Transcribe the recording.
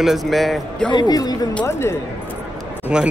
Us, man. Yo. They be leaving London. London.